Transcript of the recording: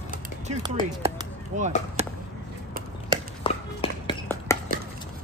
2, 3, 1.